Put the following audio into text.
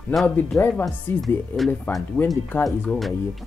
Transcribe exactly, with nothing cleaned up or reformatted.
Now the driver sees the elephant when the car is over here.